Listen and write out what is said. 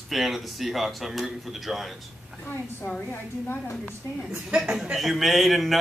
Fan of the Seahawks. I'm rooting for the Giants. I am sorry, I do not understand. You made another.